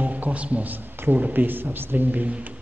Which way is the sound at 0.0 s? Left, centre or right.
Right.